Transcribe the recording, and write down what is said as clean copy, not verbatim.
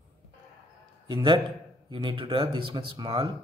In that you need to draw this much small